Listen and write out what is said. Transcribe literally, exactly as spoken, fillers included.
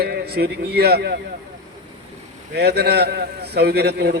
ചുരുങ്ങിയ വേതന സൗകര്യത്തോടു.